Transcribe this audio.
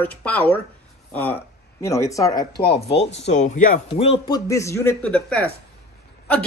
Power. You know, it starts at 12 volts. So yeah, we'll put this unit to the test.